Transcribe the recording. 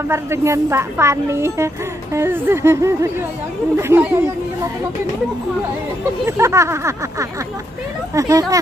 Gambar dengan Mbak Fani.